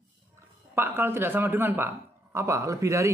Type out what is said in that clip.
Pak, kalau tidak sama dengan Pak, apa? Lebih dari.